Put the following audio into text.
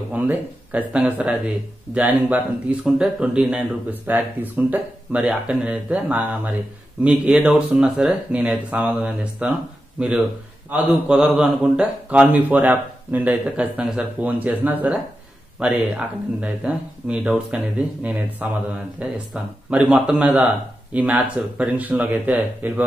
ఉంది. ఖచ్చితంగా సరే అది జాయినింగ్ బటన్ తీసుకుంటే 29 రూపీస్ ప్యాక్ తీసుకుంటే మరి అక్కడ నేనైతే మరి మీకు ఏ డౌట్స్ ఉన్నా సరే నేనైతే సమాధానం ఇస్తాను. మీరు కాదు కుదరదు అనుకుంటే call me 4 app నుండి అయితే ఖచ్చితంగా సరే ఫోన్ చేసినా సరే మరి అక్కడ నుండి అయితే మీ డౌట్స్ అనేది నేనైతే సమాధానం అయితే ఇస్తాను. మరి మొత్తం మీద ఈ మ్యాచ్ ప్రిడిక్షన్లోకి అయితే వెళ్ళిపో.